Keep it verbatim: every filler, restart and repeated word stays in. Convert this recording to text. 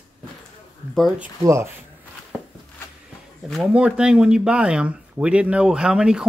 Birch Bluff. And one more thing, when you buy them, we didn't know how many coins.